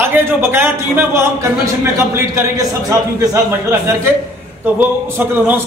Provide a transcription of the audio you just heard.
आगे जो बकाया टीम है वो हम कन्वेंशन में कंप्लीट करेंगे, सब साथियों के साथ मशवरा करके, तो वो उस वक्त अनाउंस।